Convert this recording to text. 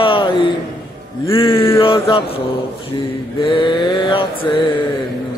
להיות עם חופשי בארצנו.